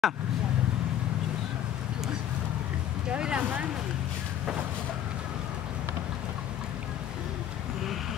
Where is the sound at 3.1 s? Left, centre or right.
Right.